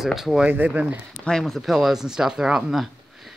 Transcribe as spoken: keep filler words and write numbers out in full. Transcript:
Their toy. They've been playing with the pillows and stuff. They're out in the